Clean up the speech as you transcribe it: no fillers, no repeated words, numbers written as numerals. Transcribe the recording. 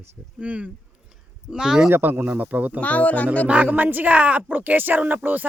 ఏం చెప్పాలనుకుంటున్నారు మా ప్రభుత్వం? మాకు మంచిగా అప్పుడు కేసీఆర్ ఉన్నప్పుడు.